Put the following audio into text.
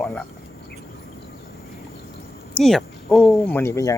นั่นล่ะ เงียบ โอ้ มื้อนี้เป็นหยัง